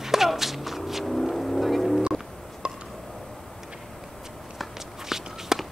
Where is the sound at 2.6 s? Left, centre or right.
Right.